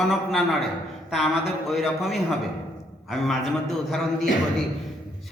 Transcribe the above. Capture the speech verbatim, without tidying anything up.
কনক না নড়ে। তা আমাদের ওই রকমই হবে। আমি মাঝে মধ্যে উদাহরণ দিয়ে বলি।